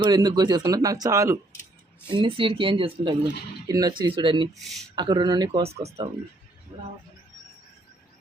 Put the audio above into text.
కూడా ఎందుకు కోసేసుకున్నా, నాకు చాలు. అన్ని సీడ్కి ఏం చేసుకుంటా? ఇదిగో ఇన్ని వచ్చినాయి చూడండి. అక్కడ రెండు నుండి కోసుకొస్తా ఉంది.